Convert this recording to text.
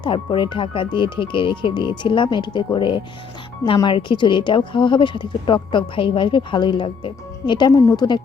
তারপরে ঢাকা দিয়ে ঢেকে রেখে দিয়েছিলাম। এটাতে করে আমার খিচুড়িটাও খাওয়া হবে, সাথে একটু টক টক ভাইব আসবে, ভালোই লাগবে। এটা আমার নতুন।